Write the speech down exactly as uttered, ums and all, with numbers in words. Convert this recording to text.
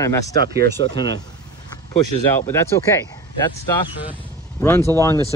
I messed up here, so it kind of pushes out, but that's okay. That stuff runs along this.